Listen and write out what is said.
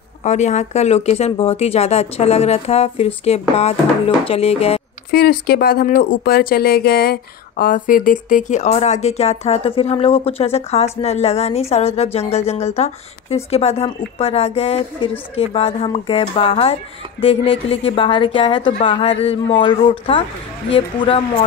और यहाँ का लोकेशन बहुत ही ज़्यादा अच्छा लग रहा था। फिर उसके बाद हम लोग चले गए, फिर उसके बाद हम लोग ऊपर चले गए और फिर देखते कि और आगे क्या था। तो फिर हम लोगों को कुछ ऐसा खास न लगा नहीं, चारों तरफ जंगल जंगल था। फिर उसके बाद हम ऊपर आ गए। फिर उसके बाद हम गए बाहर देखने के लिए कि बाहर क्या है। तो बाहर मॉल रोड था, ये पूरा मॉल।